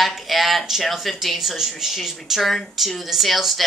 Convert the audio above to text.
At Channel 15, so she's returned to the sales staff.